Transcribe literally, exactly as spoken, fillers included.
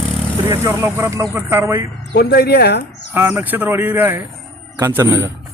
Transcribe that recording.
तर याच्यावर लवकरात लवकर कारवाई. कोणता एरिया आहे हा? हा नक्षत्रवाडी एरिया आहे. कांचननगर.